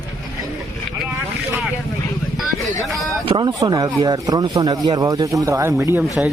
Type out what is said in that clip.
311, 311 ભાવ છે મિત્રો. આ મીડિયમ સાઇઝ.